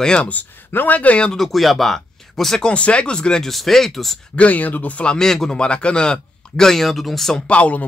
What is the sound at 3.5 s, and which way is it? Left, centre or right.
Speech, centre.